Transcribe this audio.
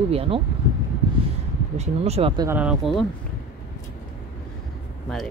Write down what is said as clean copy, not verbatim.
Lluvia, ¿no? Porque si no, no se va a pegar al algodón. Madre.